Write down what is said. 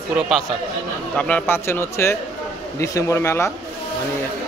পুরো 5 হাত। তো আপনারা পাচ্ছেন হচ্ছে ডিসেম্বর মেলা, মানে।